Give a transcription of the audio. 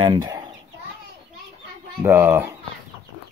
And the